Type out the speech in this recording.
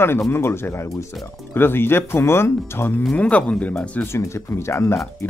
원이 넘는 걸로 제가 알고 있어요. 그래서 이 제품은 전문가분들만 쓸 수 있는 제품이지 않나.